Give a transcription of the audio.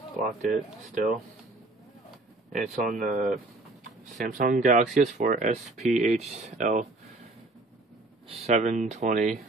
Blocked it still. And it's on the Samsung Galaxy S4 SPHL 720.